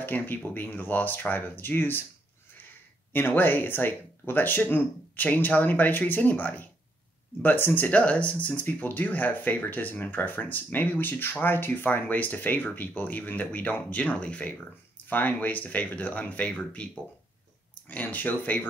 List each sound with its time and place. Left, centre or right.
0.0 s speech: left
3.1 s speech: left; by 16.9 s centre
18.0 s speech: left